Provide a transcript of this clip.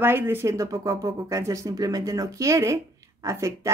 Va a ir diciendo poco a poco, Cáncer, simplemente no quiere afectar.